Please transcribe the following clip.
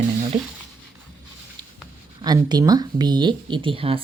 ನೋಡಿ, ಅಂತಿಮ BA ಇತಿಹಾಸ.